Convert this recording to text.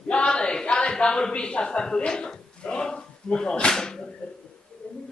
Janek, Janek, dla burmistrza startujesz? No. No.